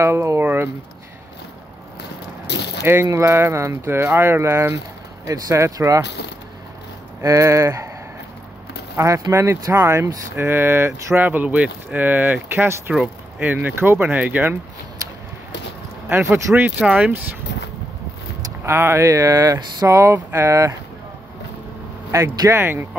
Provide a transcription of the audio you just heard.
Or England and Ireland, etc. I have many times traveled with Kastrup in Copenhagen, and for 3 times I saw a gang.